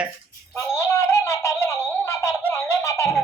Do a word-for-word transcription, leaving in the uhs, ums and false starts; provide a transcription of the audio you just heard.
ನಾನು ಏನಾದ್ರೂ ಮಾತಾಡ್ಲಿ, ನಾನು ಹೆಂಗ್ ಮಾತಾಡ್ತೀನಿ ಹಂಗೆ ಮಾತಾಡ್ತೀನಿ.